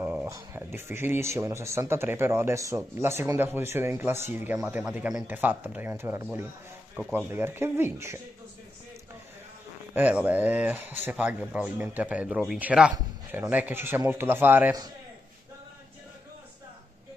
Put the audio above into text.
È difficilissimo, meno 63, però adesso la seconda posizione in classifica è matematicamente fatta praticamente per Arbolino. Ecco qua Aldeguer che vince. Vabbè, Sepang probabilmente Pedro vincerà, cioè non è che ci sia molto da fare.